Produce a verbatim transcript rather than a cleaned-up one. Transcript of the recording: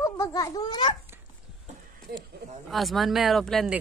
भगा दूंगा। आसमान में एरोप्लेन देख।